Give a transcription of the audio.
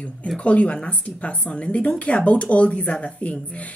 And call you a nasty person, and they don't care about all these other things.